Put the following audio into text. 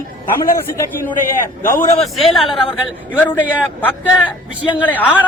தமிழரசு கட்சியினுடைய கௌரவ செயலாளர் அவர்கள் இவருடைய பக்க விஷயங்களை.